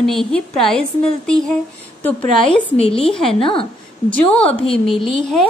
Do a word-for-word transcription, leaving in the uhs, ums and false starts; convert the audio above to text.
उन्हें ही प्राइज मिलती है। तो प्राइज मिली है ना, जो अभी मिली है।